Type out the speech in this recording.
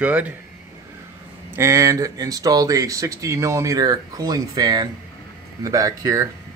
Good. And installed a 60 millimeter cooling fan in the back here.